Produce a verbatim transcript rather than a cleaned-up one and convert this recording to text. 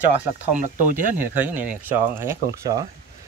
ខ្យងស្លឹកធំស្លឹកទូចទៀតនេះឃើញនេះខ្យងឃើញកូនខ្យង។